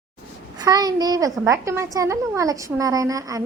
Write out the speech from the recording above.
Hi అండి, welcome back to my channel Uma Lakshminarayana. And.